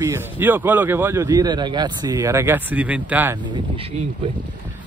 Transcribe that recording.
Io quello che voglio dire, ragazzi, ragazzi di 20 anni, 25,